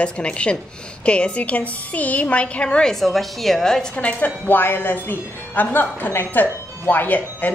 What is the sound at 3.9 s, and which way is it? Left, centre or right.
Speech, left.